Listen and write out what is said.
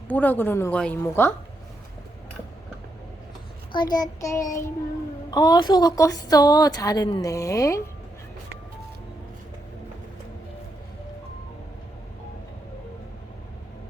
뭐라 그러는 거야, 이모가? 꺼졌어요, 이모. 어, 소가 껐어. 잘했네.